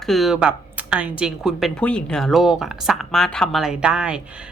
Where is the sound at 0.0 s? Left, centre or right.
Centre.